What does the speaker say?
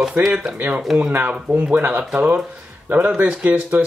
C, también un buen adaptador. La verdad es que esto es